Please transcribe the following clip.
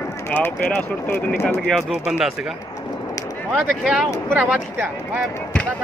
आओ पैराशूट तो निकल गया दो बंदा से का। मैं देखिया ऊपर आवाज खींचा मैं।